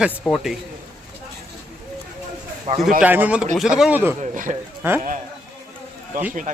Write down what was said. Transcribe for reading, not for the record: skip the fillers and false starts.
স্পটে। কিন্তু টাইমের মধ্যে পৌঁছাতে পারবো তো? হ্যাঁ।